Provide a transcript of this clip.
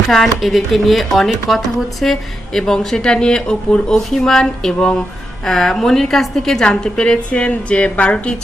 খান এদেরকে নিয়ে অনেক কথা হচ্ছে এবং সেটা নিয়ে অপুর অভিমান এবং মনির কাছ থেকে জানতে পেরেছেন যে 12টি।